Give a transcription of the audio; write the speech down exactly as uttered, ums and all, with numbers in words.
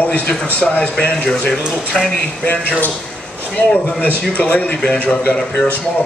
All these different size banjos. They had a little tiny banjo, smaller than this ukulele banjo I've got up here, a smaller.